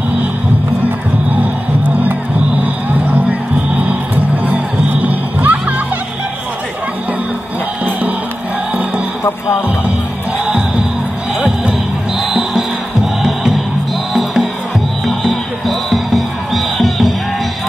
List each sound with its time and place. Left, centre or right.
2.6 s music: right
12.2 s music: centre
15.2 s music: centre